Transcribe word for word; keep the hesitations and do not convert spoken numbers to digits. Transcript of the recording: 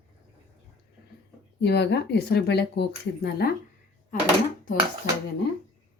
ಇವಾಗ ಹೆಸರುಬೇಳೆ ಕೂಗ್ಸಿದ್ನಲ್ಲ, ಅದನ್ನು ತೋರಿಸ್ತಾ ಇದ್ದೇನೆ.